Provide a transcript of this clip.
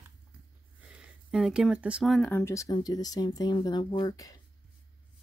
And again with this one, I'm just going to do the same thing. I'm going to work